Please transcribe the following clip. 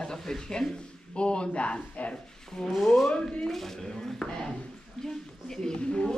Also Pfötchen. Und dann erkundig.